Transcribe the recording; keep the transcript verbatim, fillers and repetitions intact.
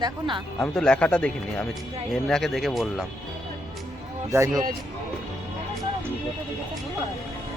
দেখো না। আমি তো লেখাটা দেখিনি, আমি এনাকে দেখে বললাম। যাই হোক।